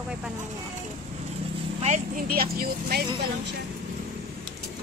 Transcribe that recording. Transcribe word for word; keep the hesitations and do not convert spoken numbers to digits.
Okay pa naman yung acute. Mild, hindi acute. Mild pa lang siya.